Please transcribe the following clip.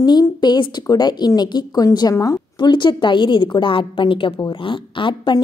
Neem paste கூட இன்றைக்கி கொஞ்சமாக புளிச்ச தயிர் இது கூட ஆட் பண்ணிக்க போகிறேன். ஆட் பண்ணி